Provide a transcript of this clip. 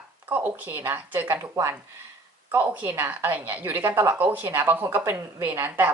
ก็โอเคนะ เจอกันทุกวัน ก็โอเคนะอะไรเงี้ยอยู่ด้วยกันตลอดก็โอเคนะ บางคนก็เป็น way นั้นแต่